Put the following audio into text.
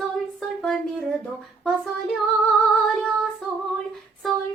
Соль, соль, фа, ми, ре, до, фа, соль, ля, ля, соль, соль.